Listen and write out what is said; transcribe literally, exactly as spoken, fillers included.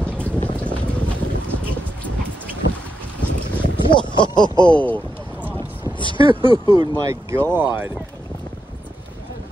Whoa! Dude, my God.